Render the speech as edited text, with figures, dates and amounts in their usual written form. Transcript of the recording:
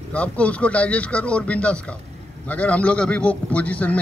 तो आपको उसको डाइजेस्ट करो और बिंदास खाओ। मगर हम लोग अभी वो पोजीशन में।